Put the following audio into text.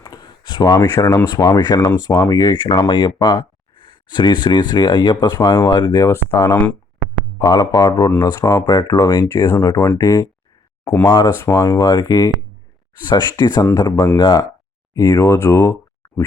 స్వామి శరణం, స్వామి శరణం, స్వామియే శరణమయ్యప్ప. శ్రీ శ్రీ శ్రీ అయ్యప్ప స్వామివారి దేవస్థానం, పాలపాడు రోడ్, నరసరావుపేటలో వేంచేసినటువంటి కుమారస్వామి వారికి షష్ఠి సందర్భంగా ఈరోజు.